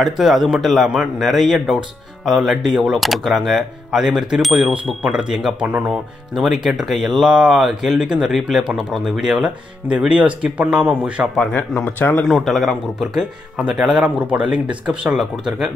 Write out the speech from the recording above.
அடுத்து அது மட்டும் இல்லாமல் நிறைய டவுட்ஸ், அதாவது லட்டு எவ்வளோ கொடுக்குறாங்க, அதேமாதிரி திருப்பதி ரூம்ஸ் புக் பண்ணுறது எங்கே பண்ணணும், இந்த மாதிரி கேட்டிருக்க எல்லா கேள்விக்கும் இந்த ரீப்ளே பண்ண போகிறோம் இந்த வீடியோவில். இந்த வீடியோ ஸ்கிப் பண்ணாமல் முழுசாக பாருங்கள். நம்ம சேனலுக்குன்னு ஒரு டெலிகிராம் குரூப் இருக்குது. அந்த டெலிகிராம் குரூப்போட லிங்க் டிஸ்கிரிப்ஷனில் கொடுத்துருக்கேன்.